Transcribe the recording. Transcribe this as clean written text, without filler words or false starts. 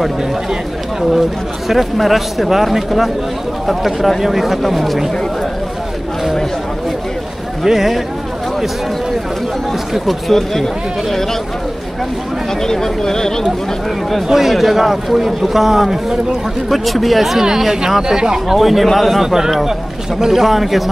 पड़ जाए। तो सिर्फ मैं रश से बाहर निकला तब तक तरावियाँ भी ख़त्म हो गई। ये है इसकी खूबसूरती। कोई जगह, कोई दुकान, कुछ भी ऐसी नहीं है जहाँ पे कोई नमाज ना पढ़ रहा हो। दुकान के।